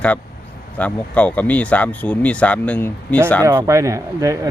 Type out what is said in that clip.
ครับ 369ก็มี 30 มี 31 มี ได้ออกไปเนี่ยได้